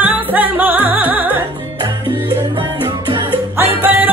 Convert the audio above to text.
Hace mal. Ay, pero.